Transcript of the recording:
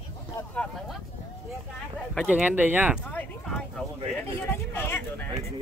Phải chừng Andy nha. Đi vô đây giúp mẹ.